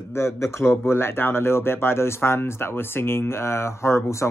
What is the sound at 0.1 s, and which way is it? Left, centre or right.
Speech, left.